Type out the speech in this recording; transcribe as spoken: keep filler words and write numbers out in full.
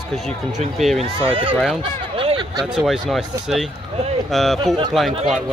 Because you can drink beer inside the ground. That's always nice to see. Uh, Port are playing quite well.